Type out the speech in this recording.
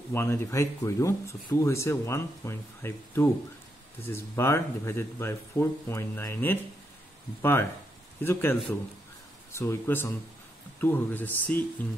ওৱানে divide কৰি দিওঁ। চ' টু হৈছে 1.52, this is bar, divided by 4.98 bar is equal to, so equation 2 হৈ গৈছে চি।